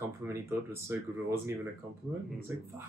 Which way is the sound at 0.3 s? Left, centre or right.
Centre.